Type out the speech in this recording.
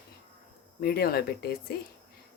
మీడియంలో పెట్టేసి.